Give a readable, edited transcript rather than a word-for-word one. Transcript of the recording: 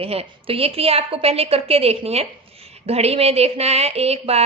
हैं। तो ये क्रिया आपको पहले करके देखनी है, घड़ी में देखना है एक बार।